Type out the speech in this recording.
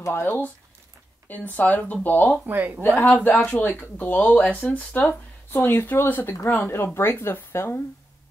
Vials inside of the ball. Wait, what? That have the actual like glow essence stuff. So when you throw this at the ground, it'll break the film.